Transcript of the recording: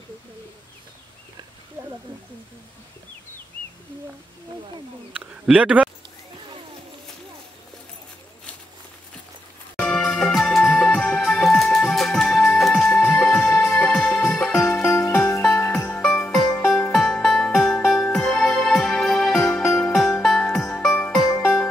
Late.